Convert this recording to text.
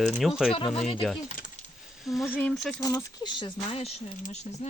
Нюхають, але не їдять. Такі, ну, може, їм щось воно скише, знаєш, ми ж не знаємо.